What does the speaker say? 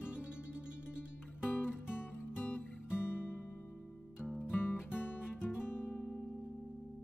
(no speech)